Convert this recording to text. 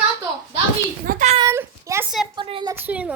Na to, Dawid! Natan, ja sobie porelaksuję.